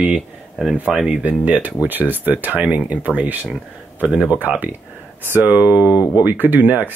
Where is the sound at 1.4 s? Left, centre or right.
Right.